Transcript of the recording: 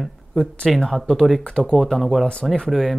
ウッチーのハットトリックとコータのゴラッソに震え。